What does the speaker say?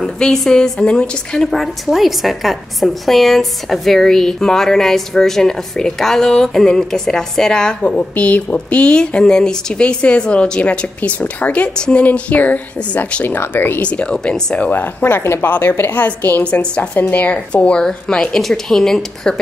The vases, and then we just kind of brought it to life. So I've got some plants, a very modernized version of Frida Kahlo, and then Que Sera Sera, what will be, will be, and then these two vases, a little geometric piece from Target. And then in here, this is actually not very easy to open, so we're not gonna bother, but it has games and stuff in there for my entertainment purposes.